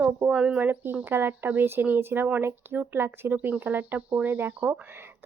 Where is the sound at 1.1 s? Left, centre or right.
Right.